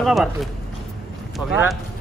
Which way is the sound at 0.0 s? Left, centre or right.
Centre.